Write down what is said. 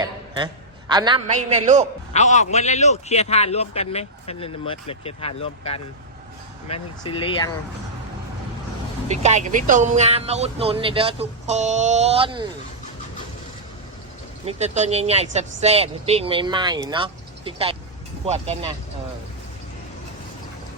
ฮะ เอาน้ำมาอีกแน่ลูก เอาออกหมดเลยลูก เคลียร์ถ่านรวมกันไหม คันนั้นหมดเลย เคลียร์ถ่านรวมกัน มันสิเรียง ปีกไก่กับพี่ตรงงามมาอุดหนุนในเด้อทุกคน มีแต่ตัวใหญ่ๆ แซ่บๆ ปิ้งใหม่ๆ เนาะ ปีกไก่ขวดกันนะ เออ